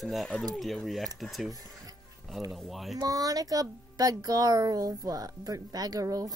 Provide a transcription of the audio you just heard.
In that other video reacted to. I don't know why. Monica Bagarova. Bagarova.